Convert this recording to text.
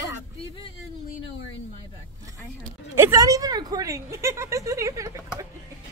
Biba and Lino are in my backpack. I have. It's not even recording. It wasn't even recording.